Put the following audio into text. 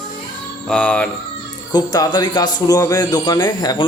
আর খুব তাড়াতাড়ি কাজ শুরু হবে দোকানে।